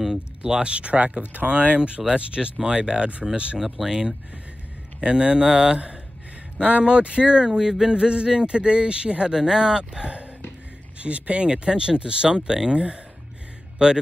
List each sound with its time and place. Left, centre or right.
0.4 s speech: right
3.5 s speech: centre
10.0 s speech: right